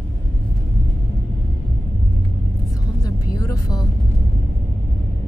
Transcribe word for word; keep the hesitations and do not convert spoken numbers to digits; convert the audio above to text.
These homes are beautiful.